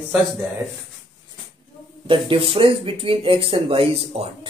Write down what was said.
Such that the difference between x and y is odd.